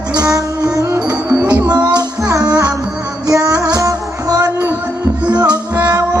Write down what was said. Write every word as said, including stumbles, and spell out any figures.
ทำไม่มองข้ามยามคนโลกเหงา